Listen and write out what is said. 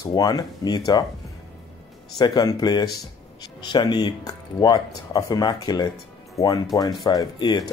1 meter. Second place, Shanique Watt of Immaculate, 1.58.